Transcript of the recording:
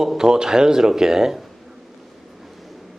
더 자연스럽게.